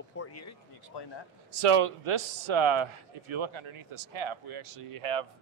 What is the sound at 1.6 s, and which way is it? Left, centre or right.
Speech, right.